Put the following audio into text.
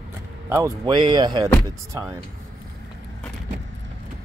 That was way ahead of its time.